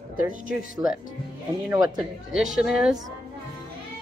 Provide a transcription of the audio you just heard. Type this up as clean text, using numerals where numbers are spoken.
There's juice left. And you know what the tradition is?